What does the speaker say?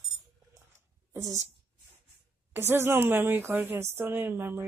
It says no memory card, because still need a memory.